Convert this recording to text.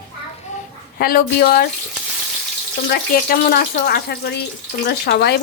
Hello viewers, তোমরা কে কেমন আছো? আশা করি তোমরা সবাই।